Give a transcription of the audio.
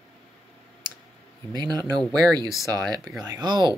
You may not know where you saw it, but you're like, oh,